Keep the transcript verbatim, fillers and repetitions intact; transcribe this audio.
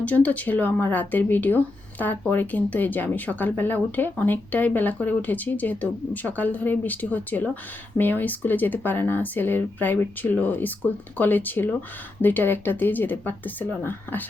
পর্যন্ত ছিল আমার রাতের ভিডিও। তারপরে কিন্তু এই যে আমি সকালবেলা উঠে অনেকটাই বেলা করে উঠেছি, যেহেতু সকাল ধরে বৃষ্টি হচ্ছিল, মেয়েও স্কুলে যেতে পারে না, ছেলের প্রাইভেট ছিল, স্কুল কলেজ ছিল, দুইটার একটাতেই যেতে পারতেছিল না। আশা।